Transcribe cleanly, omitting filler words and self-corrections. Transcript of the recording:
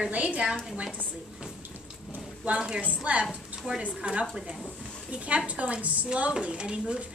Lay down and went to sleep. While Hare slept, Tortoise caught up with him. He kept going slowly and he moved.